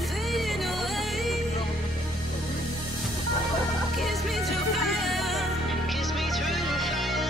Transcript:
Fading away. Kiss me through fire. Kiss me through fire.